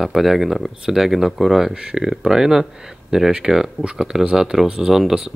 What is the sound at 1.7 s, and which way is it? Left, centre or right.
Speech, right.